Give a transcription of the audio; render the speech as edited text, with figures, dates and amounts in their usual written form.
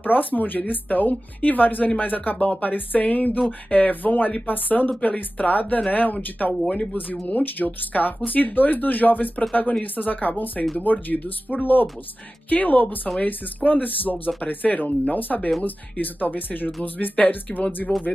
Próximo onde eles estão, e vários animais acabam aparecendo, vão ali passando pela estrada, né, onde tá o ônibus e um monte de outros carros, e dois dos jovens protagonistas acabam sendo mordidos por lobos. Que lobos são esses? Quando esses lobos apareceram? Não sabemos. Isso talvez seja um dos mistérios que vão desenvolver.